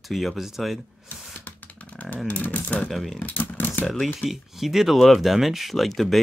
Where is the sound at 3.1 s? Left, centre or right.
Left.